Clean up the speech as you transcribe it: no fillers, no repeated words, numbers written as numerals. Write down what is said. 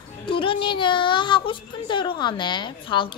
두른이는 하고 싶은 대로 하네. 자기.